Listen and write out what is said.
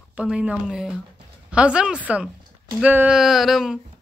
Bana inanmıyor ya. Hazır mısın? Dırım.